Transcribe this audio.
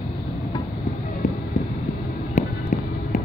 (no speech)